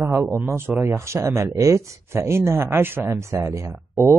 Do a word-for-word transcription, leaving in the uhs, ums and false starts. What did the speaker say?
Dərhal ondan sonra yaxşı əməl et. Fə innəhə əşru əmsəlihə. O